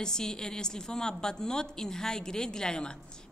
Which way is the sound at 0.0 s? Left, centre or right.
Centre.